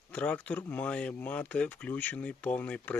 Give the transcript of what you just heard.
Трактор має мати включений повний привід.